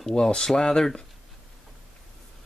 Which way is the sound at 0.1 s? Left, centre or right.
Left.